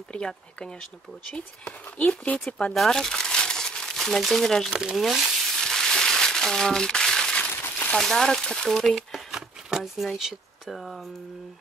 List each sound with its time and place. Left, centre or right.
0.1 s speech: centre
2.0 s speech: left
2.7 s crumpling: centre
4.6 s speech: centre
5.0 s frying: centre
5.6 s crumpling: centre
7.9 s speech: centre